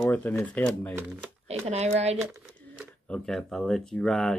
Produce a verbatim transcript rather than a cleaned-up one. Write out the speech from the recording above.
Forth and his head moves. Hey, can I ride it? Okay, if I let you ride.